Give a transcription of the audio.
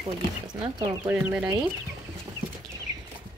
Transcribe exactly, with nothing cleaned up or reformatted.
Pollitos, ¿no? Como pueden ver ahí.